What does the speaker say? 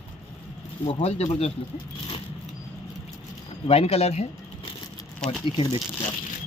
बहुत ही ज़बरदस्त लुक है, वाइन कलर है। और एक एक देख सकते हैं आप।